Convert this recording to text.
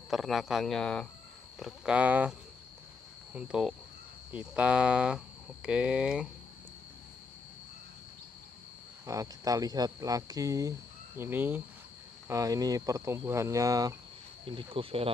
Ternakannya berkah untuk kita. Oke. Nah, kita lihat lagi ini. Nah, ini pertumbuhannya Indigofera